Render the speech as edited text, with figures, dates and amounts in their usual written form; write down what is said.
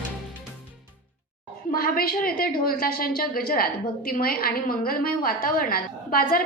महाबळेश्वर येथे ढोलताशांच्या गजरात भक्तिमय आणि मंगलमय वातावरणात बाजार.